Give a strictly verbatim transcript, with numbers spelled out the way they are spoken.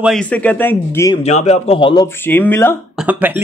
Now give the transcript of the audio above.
भाई इसे कहते हैं गेम, जहां पे आपको hall of Shem मिला। पहली।